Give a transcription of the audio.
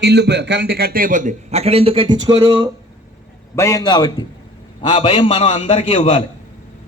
ఇల్లు current cut అయిపోద్ది. అక్కడ ఎందుకు కట్టించుకోరు? భయం కాబట్టి. ఆ భయం మనం అందరికీ ఇవ్వాలి.